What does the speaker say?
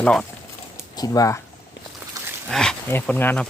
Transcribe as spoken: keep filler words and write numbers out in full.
ลอด คิดว่า อ่ะนี่ผลงานครับ